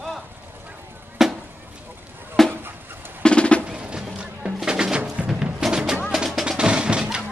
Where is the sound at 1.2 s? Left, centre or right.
Centre.